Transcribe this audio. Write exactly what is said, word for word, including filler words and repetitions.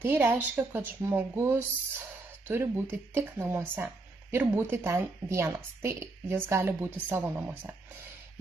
Tai reiškia, kad žmogus turi būti tik namuose ir būti ten vienas. Tai jis gali būti savo namuose.